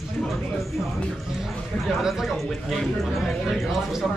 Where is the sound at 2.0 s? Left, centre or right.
Centre.